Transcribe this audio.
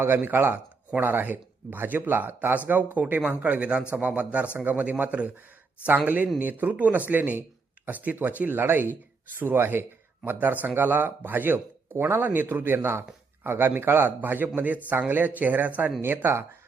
आगामी काळात होणार आहेत. भाजपला तासगाव कवठे महांकाळ विधानसभा मतदारसंघामध्ये मात्र चांगले नेतृत्व नसल्याने अस्तित्वाची लढाई सुरू आहे. मतदारसंघाला भाजप कोणाला नेतृत्व देणार? आगामी काळात भाजपमध्ये चांगल्या चेहऱ्याचा नेता.